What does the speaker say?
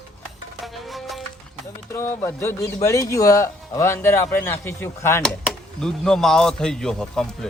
તો મિત્રો, બધું દૂધ બળી ગયું હે. હવે અંદર આપણે નાખીશું ખાંડ. દૂધનો માવો થઈ ગયો હો કમ્પ્લીટ.